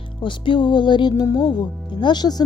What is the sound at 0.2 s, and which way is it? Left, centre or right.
Music, left.